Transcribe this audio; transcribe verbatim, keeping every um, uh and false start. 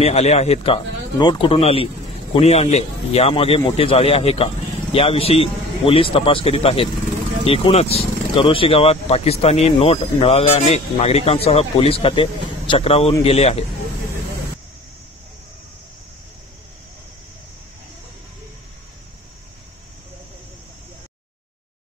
आले आहेत का? नोट कुठून आली, कुणी आणले, यामागे मोठे जाळे आहे का, याविषयी पोलीस तपास करीत आहेत. एकूणच करोशी गावात पाकिस्तानी नोट मिळाल्याने नागरिकांसह पोलीस खाते चक्रावून गेले आहे.